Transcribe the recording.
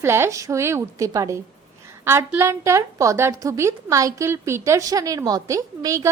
Flash হয়ে উঠতে পারে। আটলান্টার পদার্থবিদ মাইকেল পিটারসনের মতে মেগা